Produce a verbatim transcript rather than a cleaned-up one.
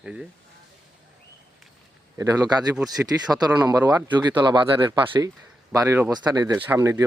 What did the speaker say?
এই যে এটা হলো গাজীপুর সিটি, সতেরো নম্বর ওয়ার্ড, যোগীতলা বাজারের পাশেই বাড়ির অবস্থান। এদের সামনে দিয়ে।